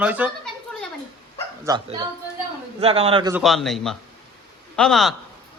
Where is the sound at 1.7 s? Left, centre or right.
Centre.